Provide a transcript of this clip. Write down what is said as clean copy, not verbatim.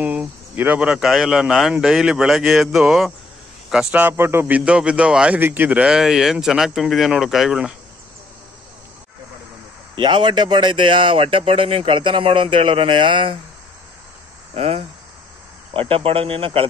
ಇರೋ ಬರೋ ಕಾಯೆಲ್ಲ ನಾನ್ ಡೈಲಿ ಬೆಳಗ್ಗೆ ಎದ್ದು ಕಷ್ಟಪಟ್ಟು ಬಿದ್ದೋ ಬಿದ್ದೋ ವಾಯಿ ದಿಕ್ಕಿದ್ರೆ ಏನ್ ಚೆನ್ನಾಗಿ ತುಂಬಿದೆ ನೋಡು ಕಾಯಿಗಳನ್ನ. ಯಾವ ಹೊಟ್ಟೆ ಪಾಡೈತೆ? ಯಾ ಹೊಟ್ಟೆ ಪಾಡ ನೀನ್ ಕಳ್ತನ ಮಾಡು ಅಂತ ಹೇಳೋರನಯ್ಯ? ಹೊಟ್ಟೆ ಪಾಡಕ್ ನಿನ್ನ.